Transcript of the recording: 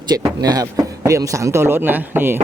7 นะครับเหลี่ยม 3 ตัวรถนะนี่